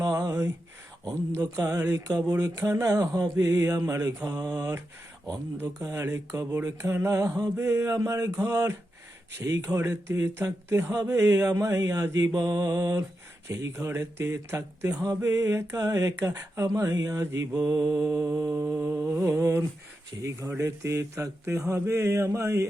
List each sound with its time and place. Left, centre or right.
0.0 s a sound: right
2.4 s speech: right
5.8 s speech: right
11.0 s a sound: right
12.3 s mantra: right
13.5 s speech: right
16.6 s a sound: right
17.7 s speech: right
18.8 s mantra: right
19.2 s speech: right